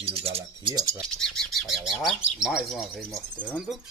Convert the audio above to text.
No galo aqui, ó. Olha lá, mais uma vez mostrando.